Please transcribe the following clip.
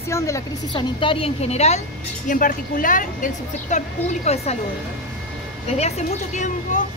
De la crisis sanitaria en general y en particular del subsector público de salud. Desde hace mucho tiempo